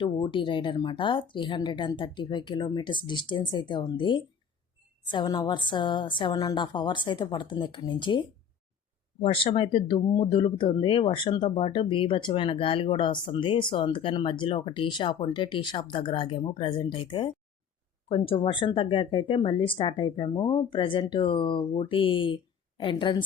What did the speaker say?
Ooty ride అనమాట. 335 kilometers distance అయితే ఉంది. 7 hours, 7.5 hours అయితే పడుతుంది ఇక్కడ నుంచి. వర్షం అయితే దుమ్ము దులుపుతుంది. వర్షంతో పాటు బీభత్సమైన గాలి కూడా వస్తుంది. సో అందుకని మధ్యలో ఒక టీ షాప్ ఉంటే టీ షాప్ దగ్గర ఆగాము. ప్రజెంట్ అయితే కొంచెం వర్షం తగ్గాకైతే మళ్ళీ స్టార్ట్ అయిపోయాము. Present Ooty entrance.